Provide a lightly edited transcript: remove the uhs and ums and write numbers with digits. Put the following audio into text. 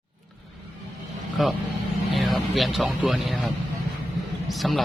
ก็นี่นะครับเวียนสองตัวนี้นะครับ สำหรับ